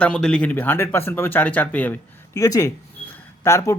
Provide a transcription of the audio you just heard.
মধ্যে লিখে নিবে, 100% পাবে, 4-এ 4 পেয়ে যাবে, ঠিক আছে। তারপর।